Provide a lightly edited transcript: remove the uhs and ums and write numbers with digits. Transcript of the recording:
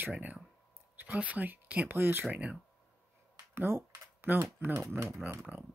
Right now. Spotify can't play this right now. Nope. Nope, nope, nope, nope, nope.